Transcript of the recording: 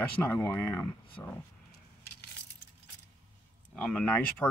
That's not who I am. So I'm a nice person.